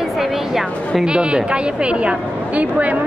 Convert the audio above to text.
En Sevilla. ¿En dónde? En calle Feria. Y pues hemos